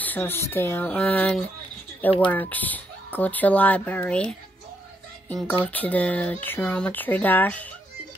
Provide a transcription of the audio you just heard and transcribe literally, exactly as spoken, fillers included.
So still, and it works. Go to library and go to the Geometry Dash.